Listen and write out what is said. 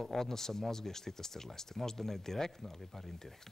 Odnosa mozga i štitaste žlezde. Možda ne direktno, ali bar indirektno.